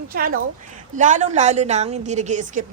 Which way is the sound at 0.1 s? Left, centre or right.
Right.